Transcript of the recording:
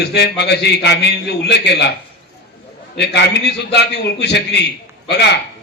दिसते. मगाशी कामिनी उल्लेख केला, म्हणजे कामिनी सुद्धा ती ओळखू शकली. बघा.